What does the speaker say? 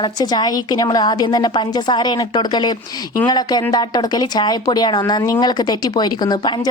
തിളച്ച ചായക്ക് നമ്മൾ ആദ്യം തന്നെ പഞ്ചസാരയാണ് ഇട്ട് കൊടുക്കൽ. നിങ്ങളൊക്കെ എന്താ ഇട്ട് കൊടുക്കൽ? ചായപ്പൊടിയാണോ? എന്നാൽ നിങ്ങൾക്ക് തെറ്റിപ്പോയിരിക്കുന്നു.